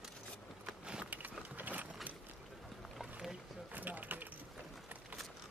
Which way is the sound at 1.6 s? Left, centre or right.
Right.